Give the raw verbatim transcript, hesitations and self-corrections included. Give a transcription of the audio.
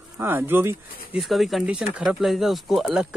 हाँ, जो भी जिसका भी कंडीशन खराब लगेगा उसको अलग।